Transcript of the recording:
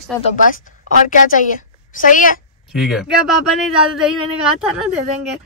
तो बस, और क्या चाहिए? सही है, ठीक है। क्या पापा ने इजाजत दी? मैंने कहा था ना दे देंगे।